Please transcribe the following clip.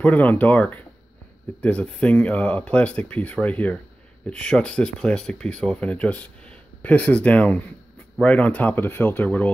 Put it on dark, there's a thing, a plastic piece right here. It shuts this plastic piece off and it just pisses down right on top of the filter with all.